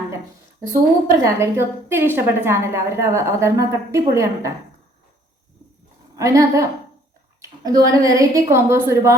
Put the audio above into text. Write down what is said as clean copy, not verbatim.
Super channel, എനിക്ക് ഒത്തിരി ഇഷ്ടപ്പെട്ട ചാനൽ. അവരുടെ അവതരണമൊക്കെ അടിപൊളിയാണ് കേട്ടോ. അതിനകത്ത് ഇതുപോലെ വെറൈറ്റി കോമ്പോസ് ഒരുപാട്.